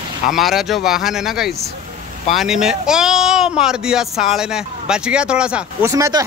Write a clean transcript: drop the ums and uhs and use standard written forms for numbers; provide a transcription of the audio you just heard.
हमारा जो वाहन है ना गाइस, पानी में ओ मार दिया साले ने, बच गया थोड़ा सा। उसमें तो।